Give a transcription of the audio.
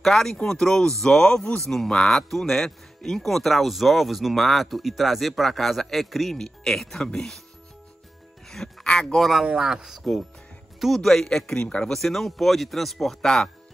O cara encontrou os ovos no mato, né? Encontrar os ovos no mato e trazer para casa é crime? É também. Agora lascou. Tudo é crime, cara. Você não pode transportar.